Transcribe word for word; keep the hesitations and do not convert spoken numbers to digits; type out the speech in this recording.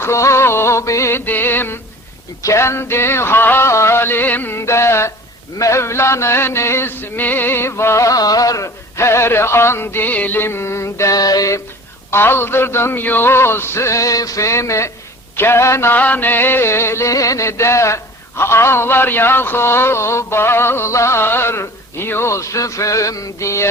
Yakup idim kendi halimde, Mevla'nın ismi var her an dilimde. Aldırdım Yusuf'umu Kenan elinde, ağlar Yakup ağlar Yusuf'um diye.